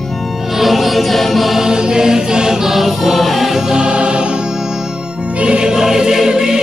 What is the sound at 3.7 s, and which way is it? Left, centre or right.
Music, right.